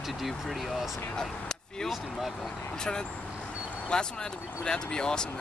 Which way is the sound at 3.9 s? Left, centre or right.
Centre.